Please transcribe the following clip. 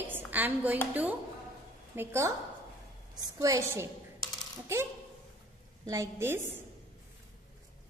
I am going to make a square shape. Okay, like this.